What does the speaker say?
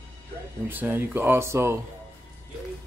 You know what I'm saying? You could also